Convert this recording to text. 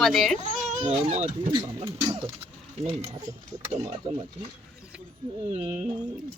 আমাদের। মা, তুমি মামা, মা তো, মা তো, ছোট্ট মা তো, মা।